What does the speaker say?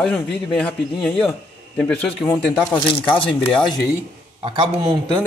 Mais um vídeo bem rapidinho aí, ó. Tem pessoas que vão tentar fazer em casa a embreagem aí, acabam montando.